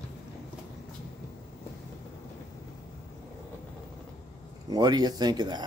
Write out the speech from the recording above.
What do you think of that?